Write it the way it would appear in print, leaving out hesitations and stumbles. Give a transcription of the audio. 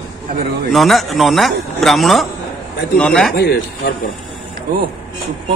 ନନା, ନନା ବ୍ରାହ୍ମଣ ନନା। ଓ।